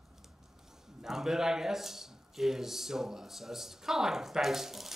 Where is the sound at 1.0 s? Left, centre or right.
Centre.